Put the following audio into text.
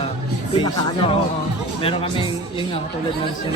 Pinaka ano, Pero oo. meron kaming, yun nga, katulad ng